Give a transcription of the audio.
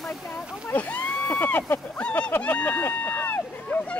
My God. Oh my God! Oh my God!